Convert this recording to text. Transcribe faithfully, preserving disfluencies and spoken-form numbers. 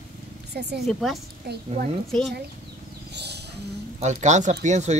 Sí, pues. sesenta y cuatro. Sí. Alcanza, pienso yo.